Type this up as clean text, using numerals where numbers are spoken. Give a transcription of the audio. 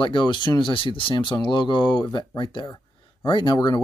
Let go as soon as I see the Samsung logo right there. All right, now we're going to